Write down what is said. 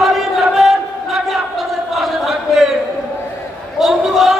পালিয়ে যাবেন নাকি আপনাদের পাশে থাকবেন? বন্ধুগণ।